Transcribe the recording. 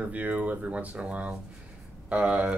Interview every once in a while.